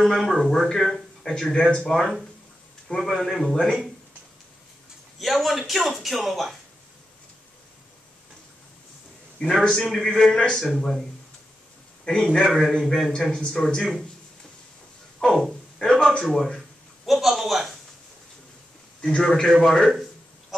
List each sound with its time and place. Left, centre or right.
0.0 s a man's voice: centre
1.5 s speech: centre
1.9 s a man's voice: centre
5.2 s a man's voice: centre
9.4 s a man's voice: centre
10.8 s a man's voice: centre
12.0 s a man's voice: centre
12.4 s a man's voice: centre
15.1 s a sound: centre
16.5 s a sound: centre
18.9 s a man's voice: centre